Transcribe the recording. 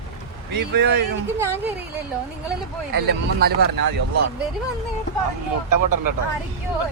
എനിക്ക് ഞാൻ കയറിയില്ലല്ലോ, നിങ്ങളല്ലേ പോയത്. അല്ല, ഉമ്മ എന്നാലും പറഞ്ഞാ മതി. അള്ളാ. ഇവര് വന്ന് പറഞ്ഞു. മുട്ട പൊട്ടണ്ട കേട്ടോ. ആരൊക്കെയോ.